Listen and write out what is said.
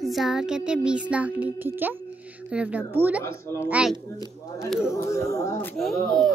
हज़ार कहते हैं 20 लाख नहीं, ठीक है। और अपना पूरा।